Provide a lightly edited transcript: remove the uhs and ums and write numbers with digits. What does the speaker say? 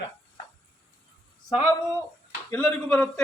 ಸಾವು ಎಲ್ಲರಿಗೂ ಬರುತ್ತೆ.